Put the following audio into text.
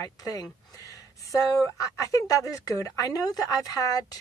Thing. So I think that is good. I know that I've had